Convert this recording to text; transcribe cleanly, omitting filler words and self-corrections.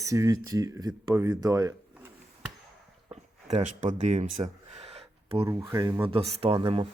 CVT відповідає. Теж подивимося, порухаємо, достанемо.